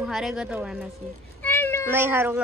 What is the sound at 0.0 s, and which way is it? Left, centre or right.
Speech, centre.